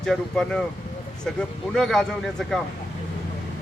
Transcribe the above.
रूपानं सगळं पुन्हा गाजवण्याचं काम.